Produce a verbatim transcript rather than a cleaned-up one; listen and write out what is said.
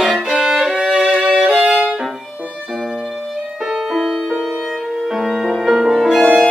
(no speech)